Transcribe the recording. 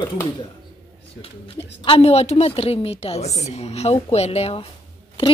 2 meters. Sio 2 meters. Amewatuma 3 meters. Haukuelewa.